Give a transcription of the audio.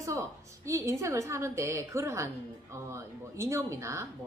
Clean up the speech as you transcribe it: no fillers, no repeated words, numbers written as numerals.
그래서 이 인생을 사는데 그러한 뭐 이념이나 뭐.